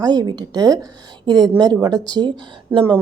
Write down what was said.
காய விட்டுட்டு இதை இது மாதிரி உடச்சி நம்ம.